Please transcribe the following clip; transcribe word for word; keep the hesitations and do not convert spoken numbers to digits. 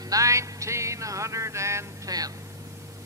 Nineteen hundred and ten.